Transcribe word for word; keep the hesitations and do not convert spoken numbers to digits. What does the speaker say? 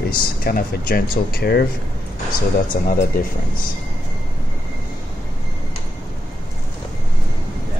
It's kind of a gentle curve, so that's another difference.